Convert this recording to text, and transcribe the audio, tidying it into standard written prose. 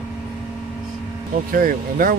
Okay, and now